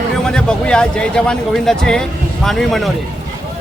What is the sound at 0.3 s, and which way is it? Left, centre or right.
Speech, centre.